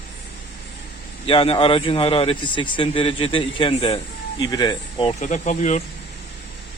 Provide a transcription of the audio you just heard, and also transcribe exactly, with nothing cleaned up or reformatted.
Yani aracın harareti seksen derecede iken de ibre ortada kalıyor.